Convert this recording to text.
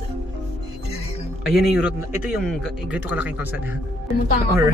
Ayan na yung route. Ito yung ganito kalaking kalsada. Pumunta ako.